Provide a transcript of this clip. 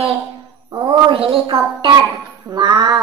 ओ helicopter, वाह।